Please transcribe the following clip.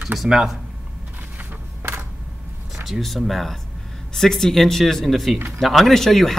Let's do some math. Let's do some math. 60 inches into feet. Now I'm going to show you